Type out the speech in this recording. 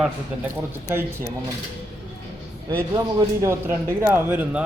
ത്തിന്റെ കുറച്ച് കഴിച്ചേ വന്നിട്ടുണ്ട്. വെയിറ്റ് നമുക്കൊരു 22 ഗ്രാം വരുന്ന.